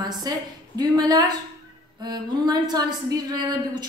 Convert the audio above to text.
Düğmeler, bunların tanesi 1 liraya da 1,5.